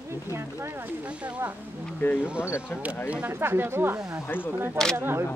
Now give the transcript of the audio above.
其實如果講日出就喺個。